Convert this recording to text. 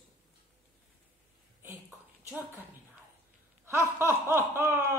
E cominciò a camminare. Ah ah ah ah!